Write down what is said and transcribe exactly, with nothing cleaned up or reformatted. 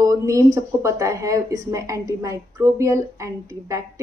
तो नीम सबको पता है, इसमें anti microbial, anti bacterial.